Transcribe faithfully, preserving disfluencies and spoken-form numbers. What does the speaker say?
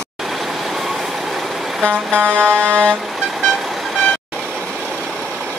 (no speech)